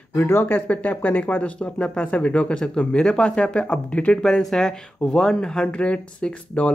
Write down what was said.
Withdraw cash पे tap करने के बाद दोस्तों अपना पैसा विड्रॉ कर सकते हो। मेरे पास यहाँ पे अपडेटेड बैलेंस है $106।